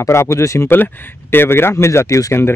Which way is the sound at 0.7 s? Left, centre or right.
Left.